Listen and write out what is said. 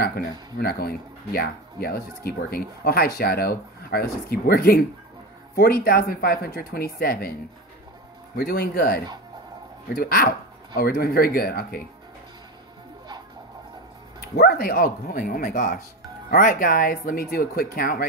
We're not going. Yeah, let's just keep working. Oh, hi, Shadow. All right, let's just keep working. 40,527. We're doing good. We're doing, ow! Oh, we're doing very good. Okay. Where are they all going? Oh my gosh. All right, guys, let me do a quick count right